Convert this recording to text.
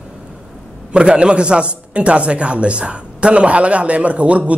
Marka nimanka saas intaasay ka hadlaysaa. Tanna waxaa laga hadlaya marka war guud.